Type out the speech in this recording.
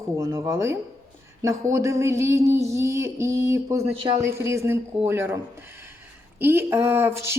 Виконували, знаходили лінії і позначали їх різним кольором. І вчили.